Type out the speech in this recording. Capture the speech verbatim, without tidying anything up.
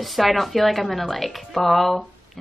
So I don't feel like I'm gonna like fall.